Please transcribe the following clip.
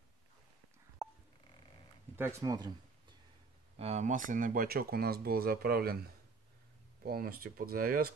Итак, смотрим. Масляный бачок у нас был заправлен полностью под завязку.